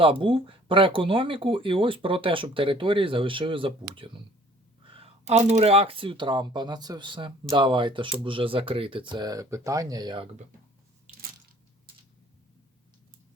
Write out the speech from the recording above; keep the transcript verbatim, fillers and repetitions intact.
Був про економіку і ось про те, щоб території залишили за Путіном. А ну, реакцію Трампа на це все. Давайте, щоб уже закрити це питання, якби.